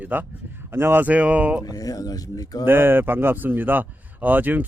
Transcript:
안녕하세요. 네, 안녕하십니까. 네, 반갑습니다. 지금